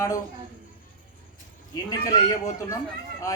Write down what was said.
నాడు ఎన్నికలు వేయబోతున్నాం. ఆ